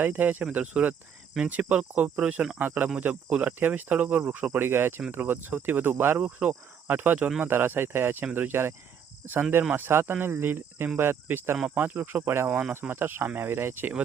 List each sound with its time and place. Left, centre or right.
0.0 s cricket: right
4.5 s speech: right
12.5 s cricket: right
12.9 s speech: right